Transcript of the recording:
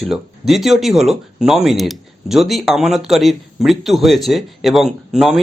দ্বিতীয়টি হলো নমিনির। যদি আমানতকারীর মৃত্যু হয়েছে এবং নমিনি।